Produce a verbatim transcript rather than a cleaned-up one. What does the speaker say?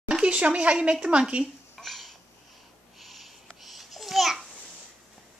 Monkey, show me how you make the monkey. Yeah.